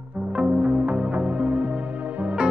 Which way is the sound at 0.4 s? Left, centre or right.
Right.